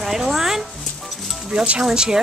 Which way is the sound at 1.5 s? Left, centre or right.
Centre.